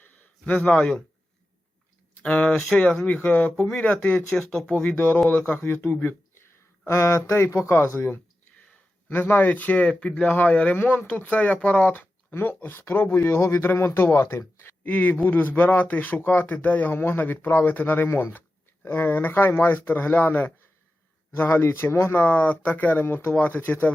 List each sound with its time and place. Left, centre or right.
0.0 s a sound: left
0.7 s speech: centre
2.2 s speech: left
4.8 s speech: left
5.5 s speech: left
6.4 s a sound: left
7.7 s speech: left
9.2 s speech: left
14.8 s speech: left
22.2 s speech: left